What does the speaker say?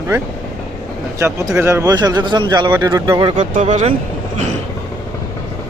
চাঁদপুর থেকে যারা বরিশাল যেতে চান ঝালকাঠি রুট ব্যবহার করতে পারেন।